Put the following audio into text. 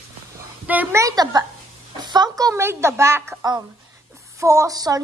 They made the Funko made the back full.